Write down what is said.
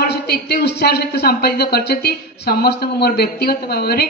ସହିତ, ଏତେ ଉତ୍ସାହର ସହିତ ସମ୍ପାଦିତ କରିଛନ୍ତି। ସମସ୍ତଙ୍କୁ ମୋର ବ୍ୟକ୍ତିଗତ ଭାବରେ।